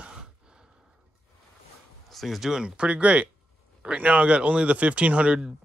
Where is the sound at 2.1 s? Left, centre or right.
Centre.